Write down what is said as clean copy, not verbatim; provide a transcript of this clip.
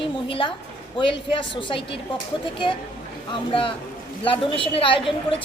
মহিলা ওয়েলফেয়ার সোসাইটির পক্ষ থেকে আমরা ব্লাড ডোনেশনের আয়োজন করেছি।